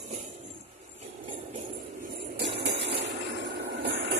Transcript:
(no speech)